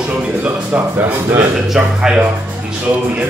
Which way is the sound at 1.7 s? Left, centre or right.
Centre.